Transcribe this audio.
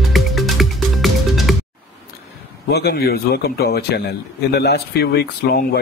Welcome viewers, welcome to our channel. In the last few weeks, long